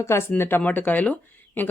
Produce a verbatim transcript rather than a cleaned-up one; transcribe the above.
కాసింది టమాటా కాయలు. ఇంకా.